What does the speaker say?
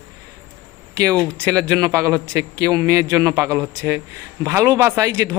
কেউ ছেলের জন্য পাগল হচ্ছে, কেউ মেয়ের জন্য পাগল হচ্ছে। ভালোবাসাই যে।